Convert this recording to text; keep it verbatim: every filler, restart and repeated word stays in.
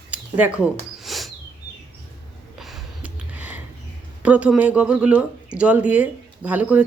দেখো, প্রথমে গোবরগুলো জল দিয়ে ভালো করে।